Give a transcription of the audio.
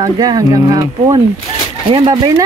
Aga hanggang hapon. Ayan, babay na.